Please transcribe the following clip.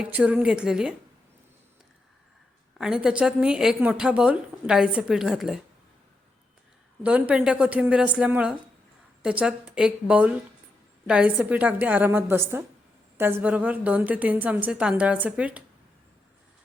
चिरून घेतलेली आहे आणि त्याच्यात मी एक मोठा बाऊल डाळीचं पीठ घातलं आहे. 2 पेंड्या कोथिंबीर असल्यामुळं त्याच्यात एक बाऊल डाळीचं पीठ अगदी आरामात बसतं. त्याचबरोबर 2 ते 3 चमचे तांदळाचं पीठ.